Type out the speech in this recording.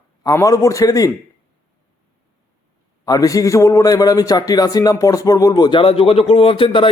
আমার উপর ছেড়ে দিন। আর বেশি কিছু বলবো না। এবার আমি চারটি রাশির নাম পরস্পর বলবো। যারা যোগাযোগ করবো ভাবছেন তারা।